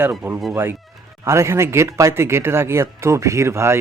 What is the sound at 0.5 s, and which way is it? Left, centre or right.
Speech, right.